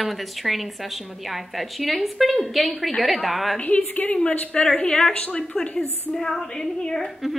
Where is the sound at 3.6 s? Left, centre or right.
Left.